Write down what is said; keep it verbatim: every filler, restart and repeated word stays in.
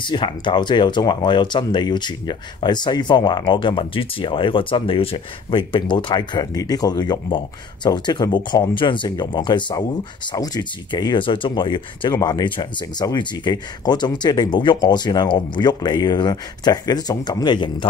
斯蘭教即係有種話我有真理要傳揚，或者西方話我嘅民主自由係一個真理要傳，並並冇太強烈呢個嘅慾望，就即係佢冇擴張性慾望，佢係守守住自己嘅，所以中國要整個萬里長城守住自己嗰種，即係你唔好喐我算啦，我唔會喐你嘅，就係一種咁嘅形態。